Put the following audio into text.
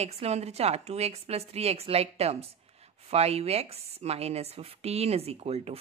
எக்ஸில் வந்துருச்சா? 2x plus 3x like terms. 5x minus 15 is equal to.